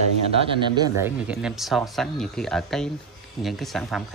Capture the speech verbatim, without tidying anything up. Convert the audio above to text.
Đó cho anh em biết để nhiều khi anh em so sánh nhiều khi ở cái những cái sản phẩm.